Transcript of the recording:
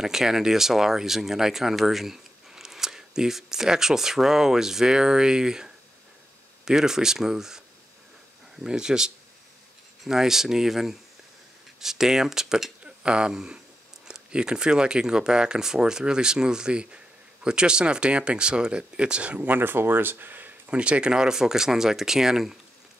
A Canon DSLR using a Nikon version. The actual throw is very beautifully smooth. I mean, it's just nice and even. It's damped, but you can feel like you can go back and forth really smoothly with just enough damping so that it's wonderful. Whereas when you take an autofocus lens like the Canon,